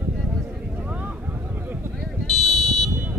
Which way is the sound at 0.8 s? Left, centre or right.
Right.